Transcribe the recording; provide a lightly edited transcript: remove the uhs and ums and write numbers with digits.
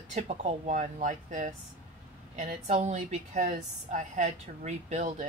Typical one like this, and it's only because I had to rebuild it.